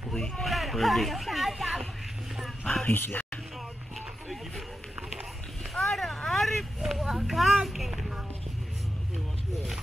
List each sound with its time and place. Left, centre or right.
0.1 s a sound: centre
2.9 s speech: left
5.8 s vehicle: centre
6.8 s speech: centre